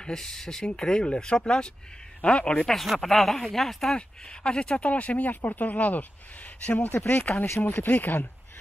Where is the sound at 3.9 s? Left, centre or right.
Centre.